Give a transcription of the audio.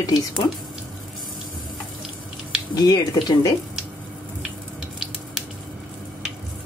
Teaspoon ghee എടുത്തിട്ടുണ്ട്.